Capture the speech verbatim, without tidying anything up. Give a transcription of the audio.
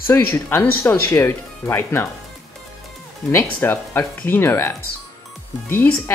So you should uninstall SHAREit right now. Next up are cleaner apps. These